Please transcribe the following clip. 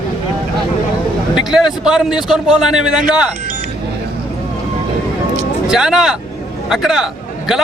Declaration form తీసుకొని పోవాలనే విధంగా చాలా అక్కడ.